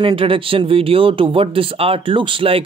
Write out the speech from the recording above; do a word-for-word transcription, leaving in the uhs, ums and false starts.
Introduction video to what this art looks like.